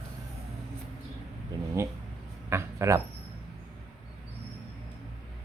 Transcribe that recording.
เป็นอย่างนี้ อ่ะสลับ